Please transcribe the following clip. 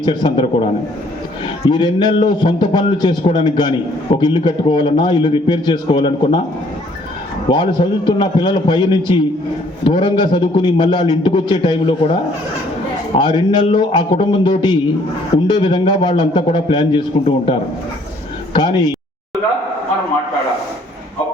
Teachers అందరూ కూడా ఈ 2 నెలల్లో సొంత పనులు చేసుకోవడానికి కానీ, ఒక ఇల్లు కట్టుకోవాలన్నా, ఇల్లు రిపేర్ చేసుకోవాలనుకున్నా, వాళ్ళు చదువుతున్న పిల్లల పై నుంచి దూరంగా చదువుకుని మళ్ళీ వాళ్ళు ఇంటికి వచ్చే టైంలో కూడా ఆ 2 నెలల్లో ఆ కుటుంబంతో ఉండే విధంగా వాళ్ళంతా కూడా ప్లాన్ చేసుకుంటూ ఉంటారు. కానీ మనం మాట్లాడాలి.